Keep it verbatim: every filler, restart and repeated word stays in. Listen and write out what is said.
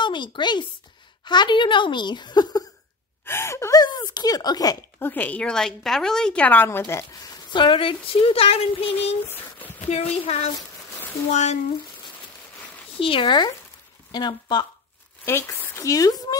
Me? Grace, how do you know me? This is cute. Okay, okay. You're like, Beverly, get on with it. So I ordered two diamond paintings. Here we have one here in a box. Excuse me?